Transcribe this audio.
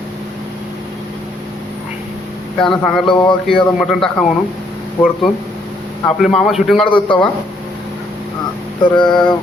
त्यानं सांगितलं बाबा की आता मटण टाका म्हणून वरतून. आपले मामा शूटिंग काढत होते तेव्हा. तर.